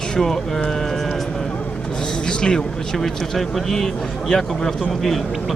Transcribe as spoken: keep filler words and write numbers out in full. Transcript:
Що е, зі слів очевидців цієї події, якоби автомобіль.